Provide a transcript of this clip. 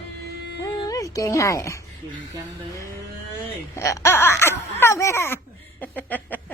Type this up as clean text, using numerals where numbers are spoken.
เอ้ยเก่งให้ เก่งจังเลย แม่